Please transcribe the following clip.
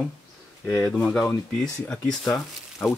Do mangá One Piece. Aqui está a